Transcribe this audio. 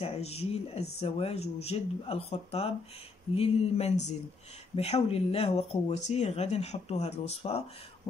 تعجيل الزواج وجذب الخطاب للمنزل. بحول الله وقوته غادي نحطوا هذه الوصفة.